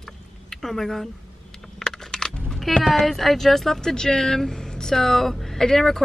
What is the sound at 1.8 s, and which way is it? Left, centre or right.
Coin, centre.